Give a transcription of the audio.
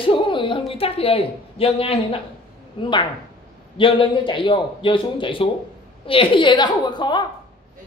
Xuống thì không quy tắc gì, giơ ngang thì nó bằng, giơ lên nó chạy vô, giơ xuống chạy xuống, vậy gì đâu mà khó.